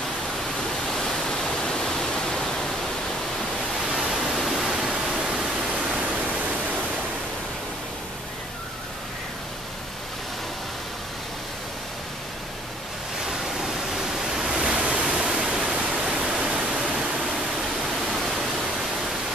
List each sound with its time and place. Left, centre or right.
0.6 s pink noise: centre
3.9 s pink noise: centre
5.7 s pink noise: right
13.2 s pink noise: centre
14.6 s pink noise: right
15.5 s pink noise: right
16.6 s waterfall: centre